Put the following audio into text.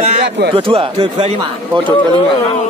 22. 225. Oh, 225.